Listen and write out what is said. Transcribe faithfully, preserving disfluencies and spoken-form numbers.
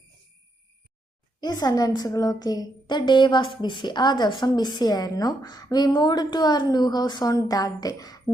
ഈ സെൻറ്റൻസുകളൊക്കെ. The day was busy. ആ ദിവസം BC ആയിരുന്നു. We moved to our new house on that day.